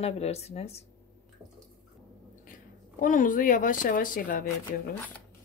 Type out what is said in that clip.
Kullanabilirsiniz. Unumuzu yavaş yavaş ilave ediyoruz.